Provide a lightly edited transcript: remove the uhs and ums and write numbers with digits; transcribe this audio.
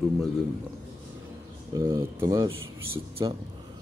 درنا 12 في 6.